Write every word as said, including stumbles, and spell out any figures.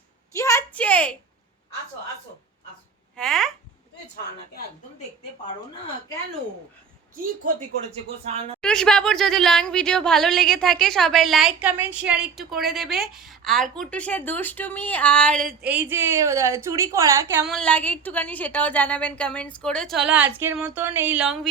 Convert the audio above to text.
কি হচ্ছে? আসো আসো আসো। হ্যাঁ, তুমি ছানাকে একদম দেখতে পারো না কেন? কি ক্ষতি করেছে গো ছানা? কুটুস বাবুর যদি লং ভিডিও ভালো লেগে থাকে সবাই like comment share একটু করে দেবে। আর কুটুসের দুষ্টুমি আর এই যে চুরি করা কেমন লাগে একটুখানি সেটাও জানাবেন কমেন্টস করে। চলো আজকের মতন এই লং।